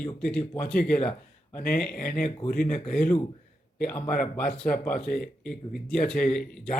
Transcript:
યુક્તિથી પહોંચી ગયેલા અને એણે ઘોરીને કહેલું કે અમારા બાદશાહ પાસે એક વિદ્યા છે.